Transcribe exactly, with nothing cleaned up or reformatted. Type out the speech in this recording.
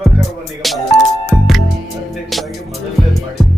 ವಿಶ್ವಕರ್ಮ ನಿಗಮದ ಅಧ್ಯಕ್ಷರಾಗಿ ಮೊದಲನೇ ಮಾಡಿದ್ದು.